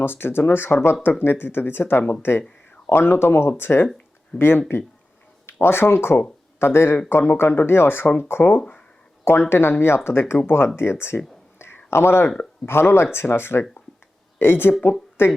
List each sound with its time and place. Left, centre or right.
0.0 s speech: left
9.2 s speech: left
11.9 s speech: left